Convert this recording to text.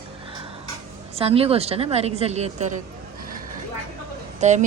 चांगली गोष्ट ना, बारीक झाली आहे तर. तर मी.